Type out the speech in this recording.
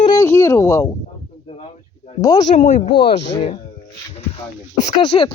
Реагував. Боже мой Боже. Скажи,